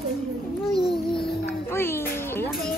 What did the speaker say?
뿌이. 뿌이.